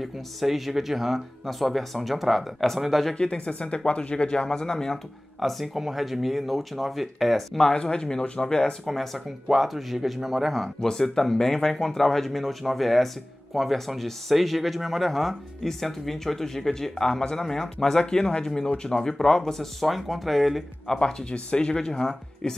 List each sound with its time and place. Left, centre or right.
0.0 s speech: centre
3.2 s speech: left
5.4 s speech: centre
7.7 s speech: left
8.8 s speech: centre
10.8 s speech: centre
20.8 s speech: centre
21.3 s speech: left